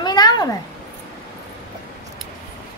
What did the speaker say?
Mummy नाम हूँ मैं।